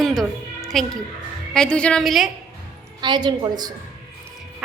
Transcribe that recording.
সুন্দর, thank you. এই দুজনা মিলে আয়োজন করেছে।